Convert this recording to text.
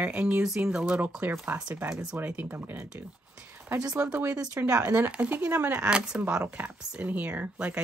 And using the little clear plastic bag is what I think I'm gonna do. I just love the way this turned out. And then I'm thinking I'm gonna add some bottle caps in here like I